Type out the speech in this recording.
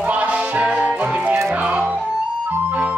Vaše odměna.